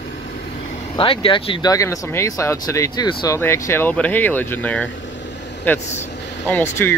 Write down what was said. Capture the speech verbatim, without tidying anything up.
I actually dug into some hay silage today too, so they actually had a little bit of haylage in there. That's almost two years.